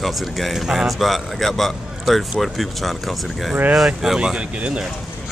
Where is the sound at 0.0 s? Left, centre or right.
Centre.